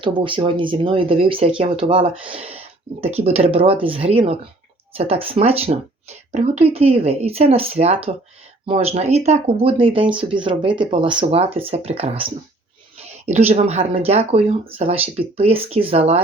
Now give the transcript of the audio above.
Хто був сьогодні зі мною, дивився, як я готувала такі бутерброди з грінок. Це так смачно. Приготуйте і ви. І це на свято можна, і так у будний день собі зробити, поласувати, це прекрасно. І дуже вам гарно дякую за ваші підписки, за лайки.